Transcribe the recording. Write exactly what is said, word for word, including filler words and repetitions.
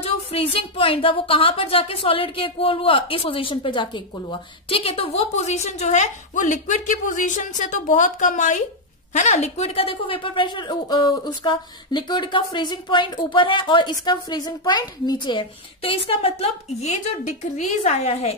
जो freezing point था वो कहां पर जाके सॉलिड के इक्वल हुआ, इस पोजीशन पे जाके इक्वल हुआ, ठीक है। तो वो पोजीशन जो है वो लिक्विड की पोजीशन से तो बहुत कम आई है ना। लिक्विड का देखो वेपर प्रेशर, उसका लिक्विड का फ्रीजिंग पॉइंट ऊपर है और इसका फ्रीजिंग पॉइंट नीचे है, तो इसका मतलब ये जो डिक्रीज आया है।